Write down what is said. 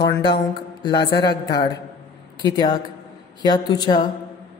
थोंडावंक लाजाराक धाड, कित्याक ह्या तुज्या.